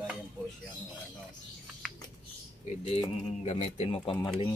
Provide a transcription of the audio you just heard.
Ayan po siyang ano, pwedeng gamitin mo pamaling.